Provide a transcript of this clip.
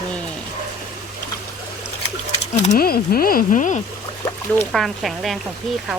นี่ อือหืออื้อหืออื้อหือ ดูความแข็งแรงของพี่เขา